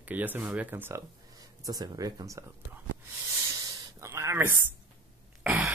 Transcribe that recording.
Que ya se me había cansado. Esta se me había cansado, pero no mames.